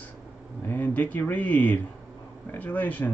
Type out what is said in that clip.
And Dickie Reed. Congratulations.